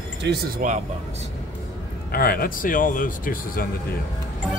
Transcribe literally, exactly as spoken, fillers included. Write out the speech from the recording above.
Deuces Wild bonus. All right, let's see all those deuces on the deal.